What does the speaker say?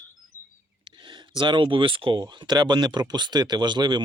Зараз обов'язково треба не пропустити важливий.